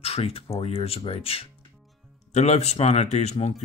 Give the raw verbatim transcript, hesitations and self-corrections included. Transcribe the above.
three to four years of age. The lifespan of these monkeys